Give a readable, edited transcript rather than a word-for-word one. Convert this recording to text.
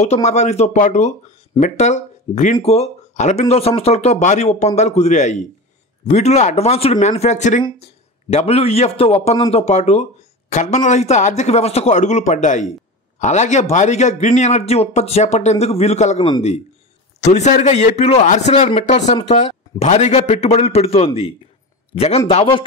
గౌతమ్ అదానీతో పాటు మిట్టల్, గ్రీన్కో, అరబిందో సంస్థలతో భారీ ఒప్పందాలు కుదిరాయి. వీటిలో అడ్వాన్స్డ్ మ్యానుఫ్యాక్చరింగ్, WEFతో ఒప్పందంతో పాటు కర్బనరహిత ఆర్థిక వ్యవస్థకు అడుగులు పడ్డాయి. అలాగే భారీగా గ్రీన్ ఎనర్జీ ఉత్పత్తి చేపట్టేందుకు వీలు కలగనుంది. తొలిసారిగా ఏపీలో ఆర్సెలార్ మిట్టల్ సంస్థ భారీగా పెట్టుబడులు పెడుతోంది. జగన్ దావోస్.